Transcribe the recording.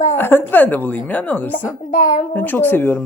Ben de bulayım ya, ne olursun. Ben çok seviyorum.